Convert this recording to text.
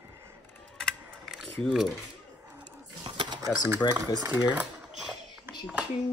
Cool. Got some breakfast here.